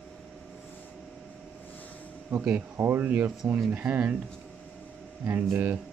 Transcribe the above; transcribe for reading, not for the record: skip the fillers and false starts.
Okay, hold your phone in hand and